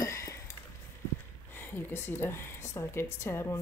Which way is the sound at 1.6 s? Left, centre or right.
Left.